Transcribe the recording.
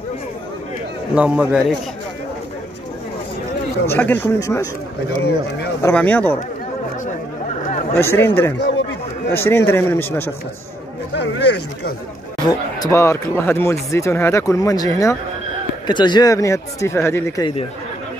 اللهم بارك. شحال قال لكم المشماش؟ 400 دورو. 20 درهم، 20 درهم المشماش اخوت. تبارك الله. هاد مول الزيتون هذا كل ما نجي هنا كتعجبني هاد التستيفه هذه اللي كيدير.